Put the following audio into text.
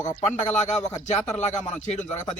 ఒక పండగలాగా, ఒక జాతరలాగా మనం చేయడం జరుగుతుంది.